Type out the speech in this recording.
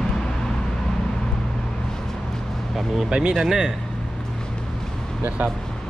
ก็มีใบมีดด้านหน้า นะครับ